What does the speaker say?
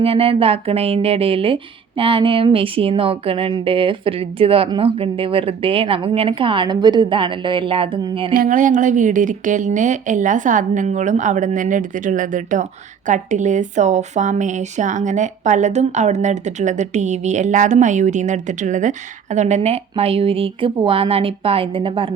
ഇങ്ങനെ ഇതാക്കണതിന്റെ ഇടയിൽ ഞാൻ മെഷീൻ നോക്കണുണ്ട്, ഫ്രിഡ്ജ് തുറന്ന് നോക്കുന്നുണ്ട്. വെറുതെ നമുക്കിങ്ങനെ കാണുമ്പോൾ ഒരു ഇതാണല്ലോ എല്ലാതും ഇങ്ങനെ. ഞങ്ങളെ വീടിരിക്കലിന് എല്ലാ സാധനങ്ങളും അവിടെ നിന്ന് തന്നെ എടുത്തിട്ടുള്ളത് കേട്ടോ. കട്ടിൽ, സോഫ, മേശ, അങ്ങനെ പലതും അവിടെ നിന്ന് എടുത്തിട്ടുള്ളത്. TV എല്ലാതും മയൂരിയിൽ നിന്ന് എടുത്തിട്ടുള്ളത്. അതുകൊണ്ട് തന്നെ മയൂരിക്ക് പോകാമെന്നാണ് ഇപ്പോൾ ആദ്യം തന്നെ പറഞ്ഞത്.